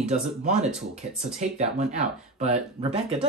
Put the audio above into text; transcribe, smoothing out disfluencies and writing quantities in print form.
Doesn't want a toolkit, so take that one out. But Rebecca does.